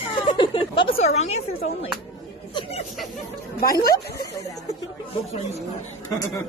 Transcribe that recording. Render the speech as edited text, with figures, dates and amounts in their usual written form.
Bulbasaur, wrong answers only. Vine Whip? Bulbasaur, you.